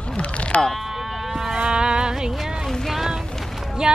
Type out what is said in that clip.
Yeah.